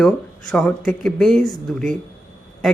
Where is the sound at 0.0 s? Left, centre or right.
Centre.